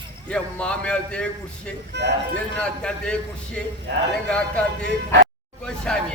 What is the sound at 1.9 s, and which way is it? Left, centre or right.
Speech, right.